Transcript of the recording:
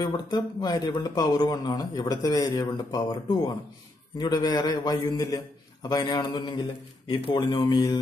ഇവിടുത്തെ വേരിയബിളിന്റെ പവർ 1 ആണ്, ഇവിടുത്തെ വേരിയബിളിന്റെ പവർ 2 ആണ്. ഇനി ഇവിടെ വേറെ വൈ ഒന്നുമില്ല. അപ്പൊ അങ്ങനെയാണെന്നുണ്ടെങ്കിൽ ഈ പോളിനോമിയൽ.